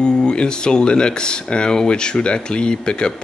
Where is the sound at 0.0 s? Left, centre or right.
Left.